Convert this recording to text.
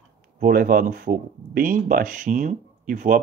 Vou levar no fogo bem baixinho e vou